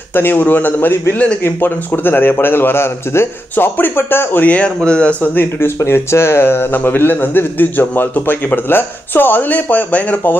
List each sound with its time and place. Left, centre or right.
0.1 s a man's voice: left; by 5.3 s centre
5.3 s a man's voice: left
5.8 s a man's voice: left